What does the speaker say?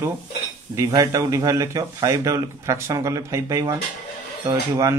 Two ଡିଭାଇଡଟାକୁ divide ଲେଖିବ, 5ଟାକୁ fraction କଲେ 5/1। ତ ଏଠି 1।